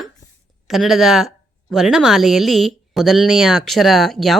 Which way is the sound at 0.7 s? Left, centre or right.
Centre.